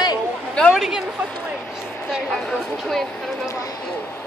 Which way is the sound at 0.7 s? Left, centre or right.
Centre.